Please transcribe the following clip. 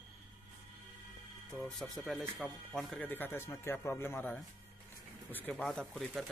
तो सबसे पहले इसका ऑन करके दिखाते हैं इसमें क्या प्रॉब्लम आ रहा है, उसके बाद आपको रिपेयर।